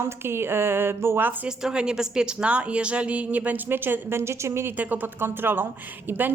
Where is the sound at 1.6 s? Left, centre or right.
Centre; by 4.7 s right.